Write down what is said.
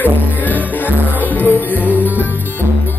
Good now,